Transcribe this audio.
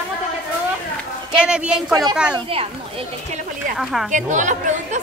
Quede bien colocado. No, el del Chele fue la idea. Ajá. Que todos los productos.